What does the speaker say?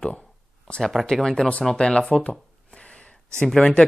O sea, prácticamente no se nota en la foto. Simplemente.